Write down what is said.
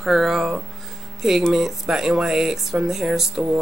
Pearl Pigments by NYX from the hair store.